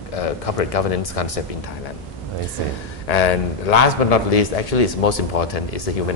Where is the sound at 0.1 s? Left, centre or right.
Left.